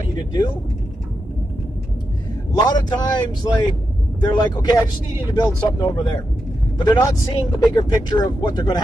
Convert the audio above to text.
You to do. A lot of times, like, they're like, okay, I just need you to build something over there. But they're not seeing the bigger picture of what they're going to